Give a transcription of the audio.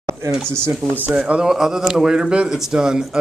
And it's as simple as saying, other than the waiter bit, it's done.